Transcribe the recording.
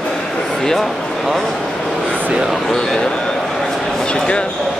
CR? R? CR, לא יודע. מה שכן.